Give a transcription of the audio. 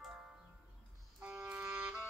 (no speech)